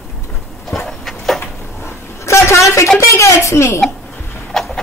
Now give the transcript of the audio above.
Stop trying to freaking pickaxe me!